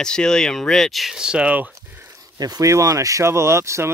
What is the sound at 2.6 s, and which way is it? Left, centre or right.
Speech, right.